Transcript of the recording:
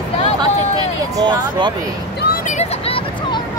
Cotton candy and More strawberry. Strawberry. Donnie, there's an avatar.